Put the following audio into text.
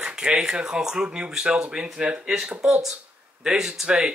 Gekregen, gewoon gloednieuw besteld op internet, is kapot. Deze twee.